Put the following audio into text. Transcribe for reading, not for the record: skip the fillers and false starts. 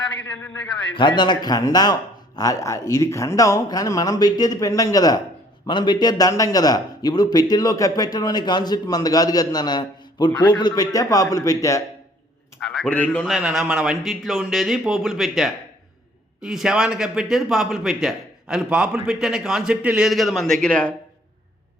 చెందిందే కదా. కాదు నాన్న, ఖండం ఇది ఖండం, కానీ మనం పెట్టేది పిండం కదా, మనం పెట్టేది దండం కదా. ఇప్పుడు పెట్టెల్లో కప్పెట్టడం అనే కాన్సెప్ట్ మనది కాదు కదా నాన్న. ఇప్పుడు పోపులు పెట్టా, పాపులు పెట్టా, ఇప్పుడు రెండు ఉన్నాయి నాన్న. మన వంటింట్లో ఉండేది పోపులు పెట్టా, ఈ శవాన్ని కప్పెట్టేది పాపులు పెట్టా. అసలు పాపులు పెట్టే అనే కాన్సెప్టే లేదు కదా మన దగ్గర.